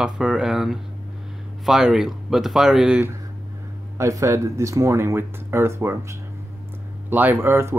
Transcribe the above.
Puffer and fire eel. But the fire eel I fed this morning with earthworms. Live earthworms.